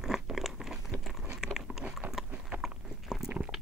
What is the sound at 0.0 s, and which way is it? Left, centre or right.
Crunch, centre.